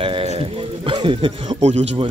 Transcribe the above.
Ojoojúmọ́.